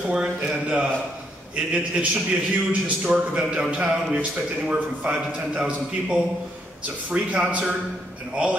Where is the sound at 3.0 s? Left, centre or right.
Centre.